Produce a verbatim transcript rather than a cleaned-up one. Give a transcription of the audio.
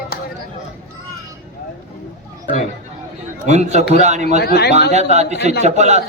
उंच खुरा आणि मजबूत बांध्याचा अतिशय चपल.